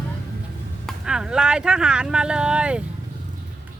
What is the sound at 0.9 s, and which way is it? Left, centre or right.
Speech, centre.